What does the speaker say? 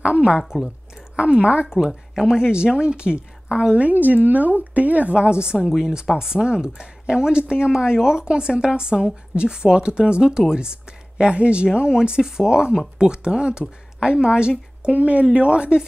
A mácula. A mácula é uma região em que, além de não ter vasos sanguíneos passando, é onde tem a maior concentração de fototransdutores. É a região onde se forma, portanto, a imagem com melhor definição.